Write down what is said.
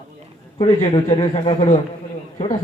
पुढे चेंडू चरवे संघाकडून छोटा.